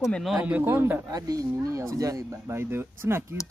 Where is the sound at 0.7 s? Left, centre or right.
Right.